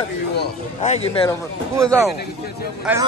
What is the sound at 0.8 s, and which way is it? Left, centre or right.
Speech, left.